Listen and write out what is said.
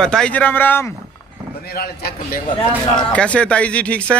ताई जी राम राम। कैसे ताई जी, ठीक से?